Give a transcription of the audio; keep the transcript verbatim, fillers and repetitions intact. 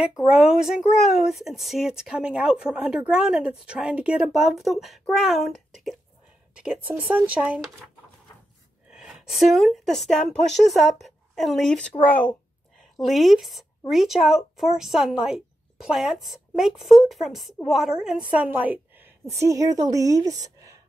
It grows and grows, and see, it's coming out from underground, and it's trying to get above the ground to get, to get some sunshine. Soon the stem pushes up and leaves grow. Leaves reach out for sunlight. Plants make food from water and sunlight. And see here the leaves.